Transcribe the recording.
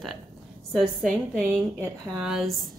it. So same thing, it has